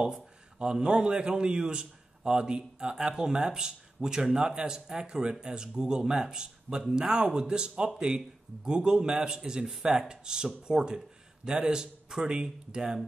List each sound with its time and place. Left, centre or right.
0.0 s a man's voice: centre